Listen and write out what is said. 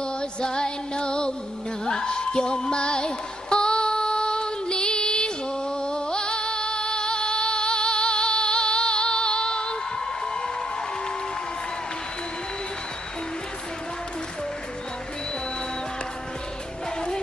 'Cause I know now you're my only hope.